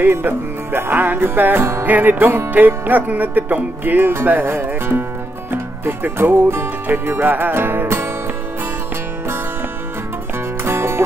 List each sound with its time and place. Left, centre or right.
0.0 s music: right
10.6 s music: right